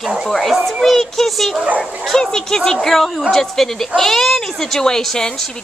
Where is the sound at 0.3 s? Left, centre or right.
Centre.